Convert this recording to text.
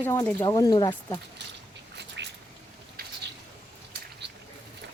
আমাদের জঘন্য রাস্তা।